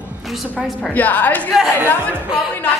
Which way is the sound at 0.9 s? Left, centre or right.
Left.